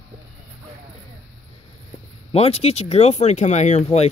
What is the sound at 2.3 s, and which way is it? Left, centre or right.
Speech, left.